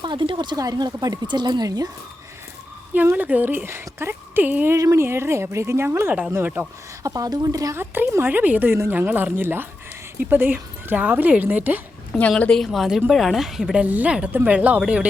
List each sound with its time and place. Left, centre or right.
0.0 s speech: right
0.6 s speech: right
2.9 s a woman's voice: right
4.8 s speech: right
5.0 s a woman's voice: right
7.0 s speech: right
7.8 s a woman's voice: right
12.4 s speech: centre
13.8 s a woman's voice: centre